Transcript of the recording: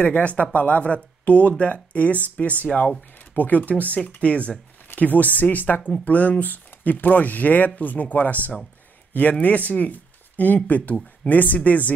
Entregar esta palavra toda especial, porque eu tenho certeza que você está com planos e projetos no coração. E é nesse ímpeto, nesse desejo.